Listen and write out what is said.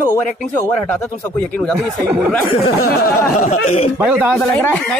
Over acting से over हटाता तुम सबको यकीन हो जाता है ये सही बोल रहा है। भाई उदास लग रहा है।